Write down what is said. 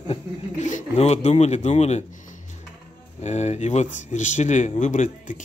Ну вот думали, думали, и вот решили выбрать такие.